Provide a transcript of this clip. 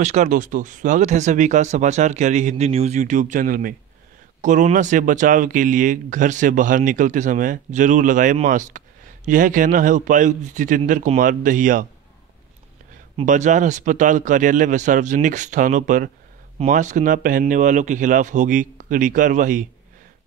नमस्कार दोस्तों, स्वागत है सभी का समाचार क्यारी हिंदी news YouTube channel में। कोरोना से बचाव के लिए घर से बाहर निकलते समय जरूर लगाएं मास्क, यह कहना है उपायुक्त जितेंद्र कुमार दहिया। बाजार, अस्पताल, कार्यालय व सार्वजनिक स्थानों पर मास्क न पहनने वालों के खिलाफ होगी कड़ी कार्रवाई।